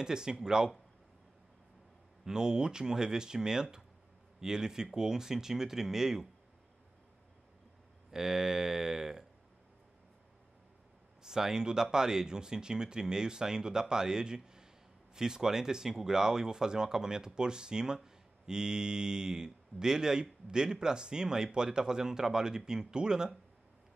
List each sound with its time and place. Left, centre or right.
0.0 s speech: centre
2.2 s speech: centre
8.1 s speech: centre
11.2 s speech: centre